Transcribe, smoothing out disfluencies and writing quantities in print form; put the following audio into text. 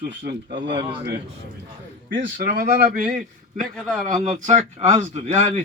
Dursun Allah'ın izniyle. Biz Ramazan abiyi ne kadar anlatsak azdır. Yani.